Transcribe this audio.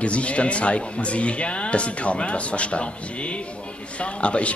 Gesichtern zeigten sie, dass sie kaum etwas verstanden. Aber ich